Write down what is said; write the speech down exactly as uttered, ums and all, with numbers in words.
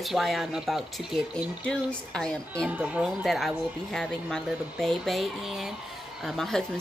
Why I'm about to get induced. I am in the room that I will be having my little baby in. Uh, my husband.